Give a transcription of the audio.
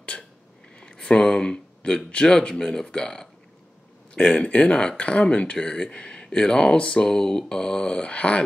from the judgment of God. And in our commentary, it also highlights.